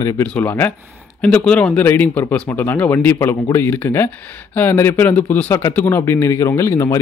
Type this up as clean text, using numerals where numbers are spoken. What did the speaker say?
நிறைய பேர் சொல்லுவாங்க. இந்த குதிரை வந்து ரைடிங் பர்பஸ் மட்டும் தாங்க, வண்டி பழக்கம் கூட இருக்குங்க. நிறைய பேர் வந்து புதுசாக கற்றுக்கணும் அப்படின்னு இருக்கிறவங்களுக்கு இந்த மாதிரி.